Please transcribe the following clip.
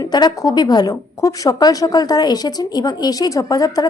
তারা খুবই ভালো। খুব সকাল সকাল তারা এসেছেন এবং এসেই ঝপাঝপ তারা।